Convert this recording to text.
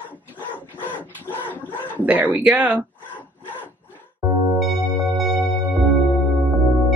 There we go.